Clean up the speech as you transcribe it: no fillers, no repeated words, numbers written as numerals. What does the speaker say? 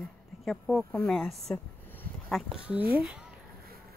Daqui a pouco começa aqui.